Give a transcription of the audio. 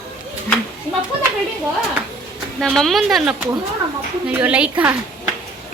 ನಮ್ಮಮ್ಮಂದ ಅನ್ನಪ್ಪು. ಅಯ್ಯೋ, ಲೈಕಾ.